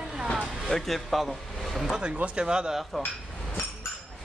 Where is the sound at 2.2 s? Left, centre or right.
Right.